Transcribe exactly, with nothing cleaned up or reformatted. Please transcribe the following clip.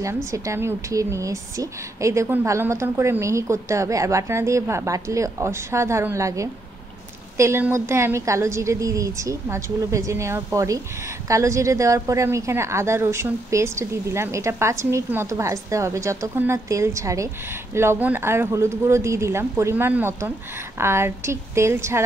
সেটা আমি উঠিয়ে নিয়ে এসেছি। এই দেখুন, ভালো মতন করে মেহি করতে হবে, আর বাটনা দিয়ে বাটলে অসাধারণ লাগে। তেলের মধ্যে আমি কালো জিরে দিয়ে দিয়েছি। মাছগুলো ভেজে নেওয়ার পরেই কালো জিরে দেওয়ার পরে আমি এখানে আদা রসুন পেস্ট দিয়ে দিলাম। এটা পাঁচ মিনিট মতো ভাজতে হবে যতক্ষণ না তেল ছাড়ে। লবণ আর হলুদ গুঁড়ো দিয়ে দিলাম পরিমাণ মতন। আর ঠিক তেল ছাড়া।